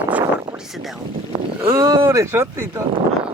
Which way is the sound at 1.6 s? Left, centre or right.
Right.